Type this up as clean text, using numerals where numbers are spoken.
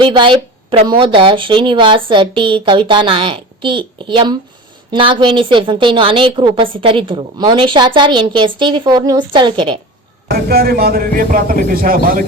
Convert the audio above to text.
BY Pramoda, Srinivas T, Kavita Nayaki, M Nagaveni ಸೇರಿದಂತೆ ಇನ್ನು ಅನೇಕರು ಉಪಸ್ಥಿತರಿದ್ದರು. Mounesh Achar, NKS TV 4 news, Challakere. ಸರ್ಕಾರಿ ಮಾದರಿ ಹಿರಿಯ ಪ್ರಾಥಮಿಕ ಶಾಲಾ ಬಾಲಕಿ.